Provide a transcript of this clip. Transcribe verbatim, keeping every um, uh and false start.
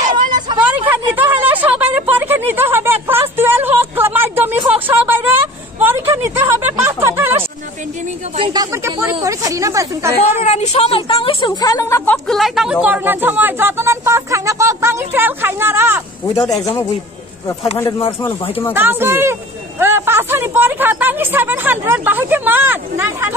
পরীক্ষা নিতে হলে সবাই পরীক্ষা নিতে হবে, ক্লাস টুয়েলভ হোক মাধ্যমিক হোক সবাই পরীক্ষা নিতে হবে, পাস করতে হলে। পরীক্ষানি সময় তাঙ্গি সুং ফেলং না কক গলাই তাঙ্গি করোনার সময় যতনান পাস খাইনা কক তাঙ্গি ফেল খাইনা রা। Without exam we five hundred marks man bahai ke man। তাঙ্গি পাসানি পরীক্ষা তাঙ্গি সেভেন হান্ড্রেড বাহাইকে মান।